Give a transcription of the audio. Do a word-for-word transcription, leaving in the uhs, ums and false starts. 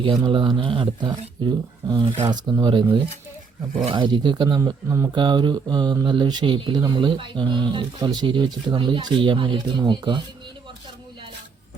എന്നുള്ളതാണ് അടുത്ത ഒരു ടാസ്ക് എന്ന് പറയുന്നത്. അപ്പോൾ അരികൊക്കെ നമ്മ നമുക്ക് ആ ഒരു നല്ലൊരു ഷേപ്പിൽ നമ്മൾ കൊലശ്ശേരി വെച്ചിട്ട് നമ്മൾ ചെയ്യാൻ വേണ്ടിയിട്ട് നോക്കുക.